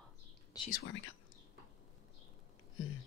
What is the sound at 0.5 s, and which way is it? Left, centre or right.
Whispering, centre.